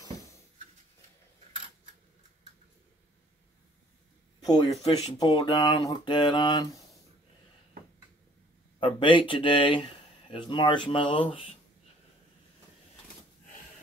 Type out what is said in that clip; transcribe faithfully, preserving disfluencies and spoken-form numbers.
Pull your fishing pole down, hook that on. Our bait today is marshmallows.